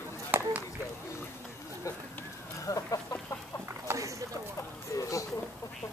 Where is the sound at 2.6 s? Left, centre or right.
Left.